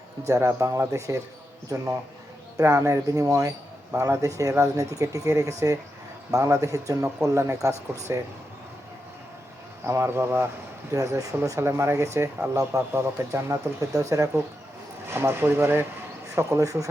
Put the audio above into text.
যারা বাংলাদেশের জন্য প্রাণের বিনিময়ে বাংলাদেশের রাজনীতিকে টিকিয়ে রেখেছে, বাংলাদেশের জন্য কল্যাণে কাজ করছে। আমার বাবা 2016 সালে মারা গেছে। আল্লাহ পাক বাবাকে জান্নাতুল ফেরদাউসে রাখুক। আমার পরিবারের সকলে।